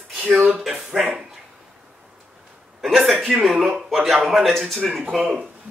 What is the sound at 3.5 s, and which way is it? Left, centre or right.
Speech, centre.